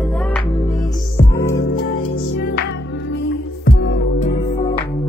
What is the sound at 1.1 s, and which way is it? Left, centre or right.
Music, centre.